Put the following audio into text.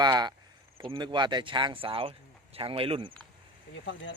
ผมนึกว่าแต่ช้างสาว ช้างวัยรุ่น อยู่ภาคเหนือ